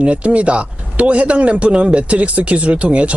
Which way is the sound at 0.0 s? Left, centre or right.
Right.